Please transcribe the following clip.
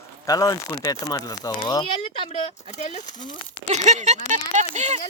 తల వంచుకుంటే ఎట్లా మాట్లాడతావు? వెళ్ళు తమ్ముడు, అటు వెళ్ళు నువ్వు. మా మేనకోడలు.